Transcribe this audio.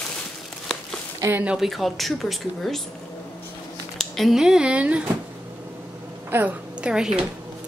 And they'll be called Trooper Scoopers. And then, oh, they're right here.